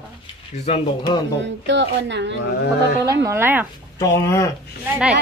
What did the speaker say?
Dân đồ hơn đồ. Tôi ôn nặng. Tôi lấy mỏ lấy à? Tròn ha. Đây.